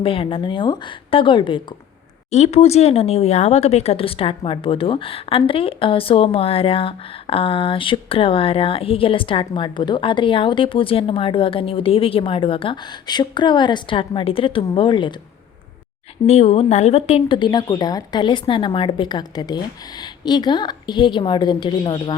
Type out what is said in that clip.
ಹಣ್ಣನ್ನು ನೀವು ತಗೊಳ್ಬೇಕು. ಈ ಪೂಜೆಯನ್ನು ನೀವು ಯಾವಾಗ ಬೇಕಾದರೂ ಸ್ಟಾರ್ಟ್ ಮಾಡ್ಬೋದು. ಅಂದರೆ ಸೋಮವಾರ, ಶುಕ್ರವಾರ ಹೀಗೆಲ್ಲ ಸ್ಟಾರ್ಟ್ ಮಾಡ್ಬೋದು. ಆದರೆ ಯಾವುದೇ ಪೂಜೆಯನ್ನು ಮಾಡುವಾಗ ನೀವು ದೇವಿಗೆ ಮಾಡುವಾಗ ಶುಕ್ರವಾರ ಸ್ಟಾರ್ಟ್ ಮಾಡಿದರೆ ತುಂಬ ಒಳ್ಳೆಯದು. ನೀವು 48 ದಿನ ಕೂಡ ತಲೆ ಸ್ನಾನ ಮಾಡಬೇಕಾಗ್ತದೆ. ಈಗ ಹೇಗೆ ಮಾಡೋದಂತೇಳಿ ನೋಡುವ.